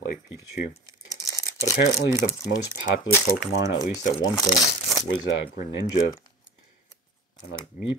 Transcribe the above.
Like Pikachu. But apparently the most popular Pokemon, at least at one point, was Greninja. And like me